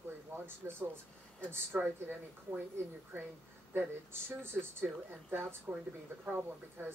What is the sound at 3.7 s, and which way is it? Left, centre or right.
Speech, right.